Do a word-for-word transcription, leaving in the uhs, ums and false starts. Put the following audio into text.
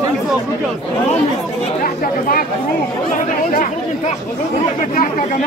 تحت يا جماعة، خروج خروج من تحت، خروج من تحت يا جماعة.